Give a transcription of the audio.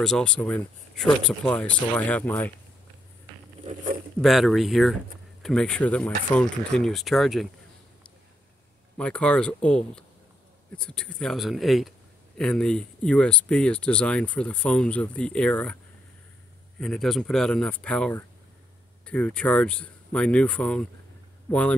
Is also in short supply, so I have my battery here to make sure that my phone continues charging. My car is old. It's a 2008, and the USB is designed for the phones of the era, and it doesn't put out enough power to charge my new phone while I'm